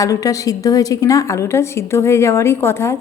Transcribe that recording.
আলুটা সিদ্ধ হয়েছে কিনা। আলুটা সিদ্ধ হয়ে যাওয়ারই কথা।